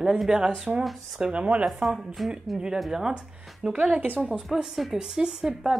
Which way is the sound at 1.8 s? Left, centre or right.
Centre.